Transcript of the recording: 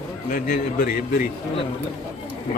Beri, beri.